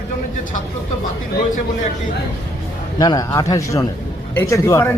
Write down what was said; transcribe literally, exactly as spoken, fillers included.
জনের যে ছাত্রত্ব বাতিল হয়েছে বলে একটি না না, আঠাশ জনের। শুধু। এটা ডিফারেন্ট।